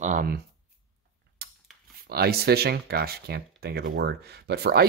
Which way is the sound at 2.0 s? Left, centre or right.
Right.